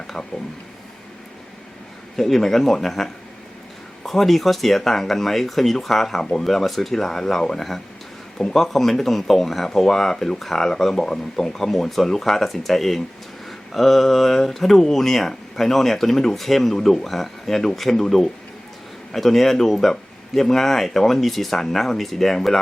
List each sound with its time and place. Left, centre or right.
2.1 s speech: centre